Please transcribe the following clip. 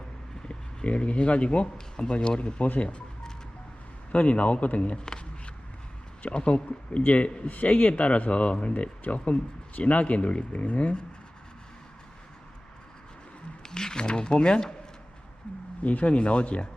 이렇게 해가지고 한번 이렇게 보세요. 선이 나오거든요. 조금 이제 세기에 따라서, 근데 조금 진하게 눌리면은 한번 보면 이 선이 나오지.